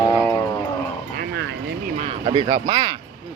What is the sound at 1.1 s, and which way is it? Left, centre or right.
Bow-wow, right.